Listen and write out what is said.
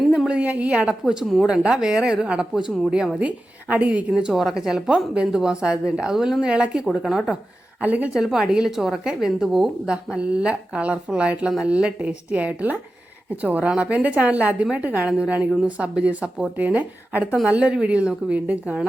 ഇനി നമ്മൾ ഈ അടപ്പ് വെച്ച് മൂടണ്ട, വേറെ ഒരു അടപ്പ് വെച്ച് മൂടിയാൽ മതി. അടിയിരിക്കുന്ന ചോറൊക്കെ ചിലപ്പം വെന്ത് പോകാൻ സാധ്യതയുണ്ട്. അതുപോലെ ഒന്ന് ഇളക്കി കൊടുക്കണം കേട്ടോ, അല്ലെങ്കിൽ ചിലപ്പോൾ അടിയിലെ ചോറൊക്കെ വെന്ത് പോവും. ഇതാ നല്ല കളർഫുള്ളായിട്ടുള്ള നല്ല ടേസ്റ്റി ആയിട്ടുള്ള ചോറാണ്. അപ്പോൾ എന്റെ ചാനൽ ആദ്യമായിട്ട് കാണുന്നവരാണെങ്കിൽ ഒന്ന് സബ് ചെയ്ത് സപ്പോർട്ട് ചെയ്യണേ. അടുത്ത നല്ലൊരു വീഡിയോയിൽ നമുക്ക് വീണ്ടും കാണാം.